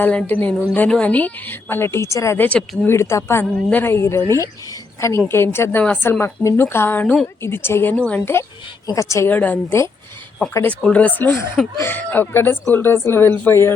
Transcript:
అంటే నేను ఉండను అని వాళ్ళ టీచర్ అదే చెప్తుంది, వీడు తప్ప అందరు అయ్యిరని. కానీ ఇంకేం చేద్దాం, అసలు మాకు నిన్ను కాను ఇది చెయ్యను అంటే ఇంకా చెయ్యడు అంతే. ఒక్కడే స్కూల్ డ్రెస్లో వెళ్ళిపోయాడు.